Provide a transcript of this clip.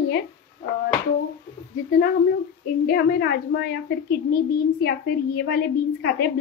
है। तो जितना हम लोग इंडिया में राजमा या फिर किडनी बीन्स या फिर ये वाले बीन्स खाते हैं।